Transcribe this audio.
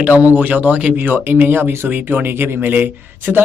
တောင်ပေါ်ကိုရောက်သွားခဲ့ပြီးတော့အိမ်ပြန်ရပြီဆိုပြီးပျော်နေခဲ့ပေမဲ့လည်းစစ်သား